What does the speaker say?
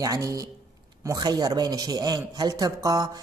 يعني مخير بين شيئين، هل تبقى؟